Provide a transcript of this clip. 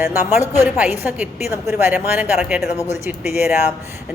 നമ്മൾക്കൊരു പൈസ കിട്ടി, നമുക്കൊരു വരുമാനം കറക്റ്റായിട്ട് നമുക്കൊരു ചിട്ടി ചേരാം.